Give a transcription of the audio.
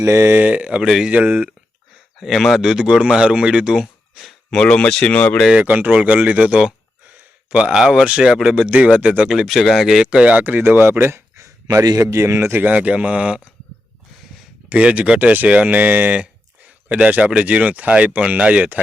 એટલે આપણે રિઝલ્ટ એમાં દૂધ ગોળમાં સારું મળ્યું હતું. મોલો મચ્છીનો આપણે કંટ્રોલ કરી લીધો હતો. પણ આ વર્ષે આપણે બધી વાતે તકલીફ છે, કારણ કે એકય આકરી દવા આપણે મારી શકીએ એમ નથી, કારણ કે આમાં ભેજ ઘટે છે અને કદાચ આપણે જીરું થાય પણ નાય થાય.